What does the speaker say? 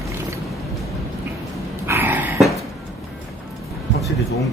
확실히 좋은.